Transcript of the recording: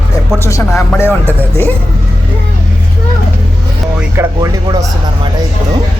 ఎప్పుడు చూసినా నా అమ్మడే ఉంటుంది అది. ఇక్కడ గోల్డీ కూడా వస్తుంది అనమాట ఇప్పుడు.